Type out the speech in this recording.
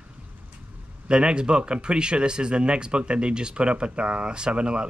The next book, I'm pretty sure this is the next book that they just put up at the 7-Eleven.